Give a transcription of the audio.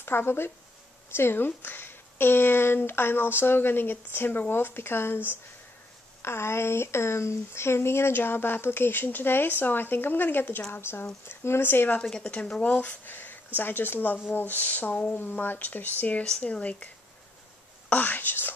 Probably soon. And I'm also going to get the Timberwolf because I am handing in a job application today, so I think I'm going to get the job. So I'm going to save up and get the Timberwolf because I just love wolves so much. They're seriously like, oh, I just